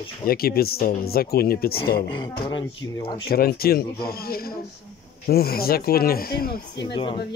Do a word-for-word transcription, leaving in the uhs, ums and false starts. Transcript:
Які підстави? Законні підстави. Карантин, я вам ще Карантин? Кажу, да. Ну, законні. Карантину всі ми Да. зобов'язані.